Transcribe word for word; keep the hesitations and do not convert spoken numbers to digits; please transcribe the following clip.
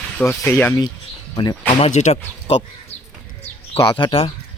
তো সেই আমি মানে আমার যেটা কথাটা।